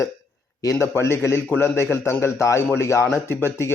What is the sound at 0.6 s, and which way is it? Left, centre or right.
Speech, left.